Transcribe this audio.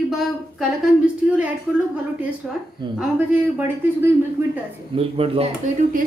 বা কালাকাঁদ মিষ্টি হলে অ্যাড করলেও ভালো টেস্ট হয়। আমার কাছে বাড়িতে শুধু মিল্কমেডটা আছে। মিল্কমেড দাও। তো একটু টেস্ট।